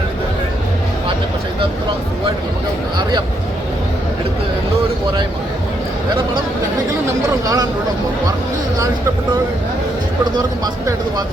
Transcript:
ഇത് മാറ്റം. പക്ഷേ ഇതത്ര സുഖമായിട്ട് നമുക്ക് അറിയാം, എടുത്ത് എന്തോ ഒരു പോരായ്മ. വേറെ പടം ടെക്നിക്കലും നമ്പറും കാണാനുണ്ടോ. വർക്ക് ഇഷ്ടപ്പെടുന്നവർക്ക് മസ്റ്റായിട്ട് ഇത് വാച്ച്.